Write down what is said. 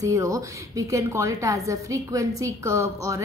0, we can call it as a frequency curve or